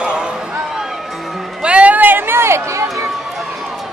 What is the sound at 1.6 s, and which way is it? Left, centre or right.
Run, right.